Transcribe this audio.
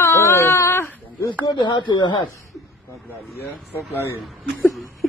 You stole the heart to your heart. Stop lying. Yeah, stop lying.